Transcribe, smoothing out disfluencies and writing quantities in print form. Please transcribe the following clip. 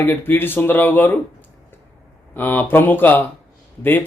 పిడి సుందరరావు గారు, ప్రముఖ దైవ.